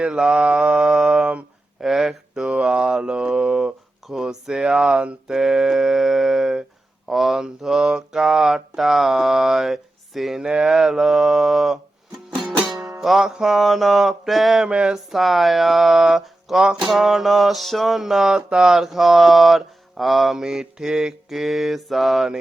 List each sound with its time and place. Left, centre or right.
0.1 s mantra: centre
1.2 s a sound: right
1.8 s mantra: centre
4.1 s speech: centre
5.3 s a sound: centre
7.1 s mantra: centre
12.6 s music: centre
13.3 s mantra: centre
13.6 s speech: centre
14.7 s a sound: centre
15.1 s speech: centre
20.4 s speech: centre